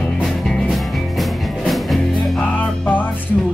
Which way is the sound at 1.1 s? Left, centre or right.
Centre.